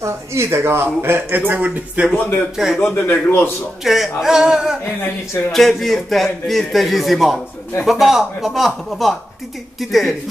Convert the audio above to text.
Είτε κα, έτσι που είστε. Τούτον είναι γλώσσα. Και πήρτε και η σημά. Μπαμπά, μπαμπά, μπαμπά, τι θέλεις;